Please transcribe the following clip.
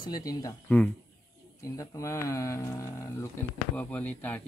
আছিলে তিনিটা। তিনিটাত তোমাৰ লোকেল কুকুৰা পোৱালি, টাৰ্কি।